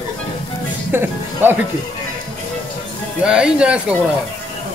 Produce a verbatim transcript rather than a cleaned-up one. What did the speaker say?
バーベキュー。いや、いいんじゃないですか、これ。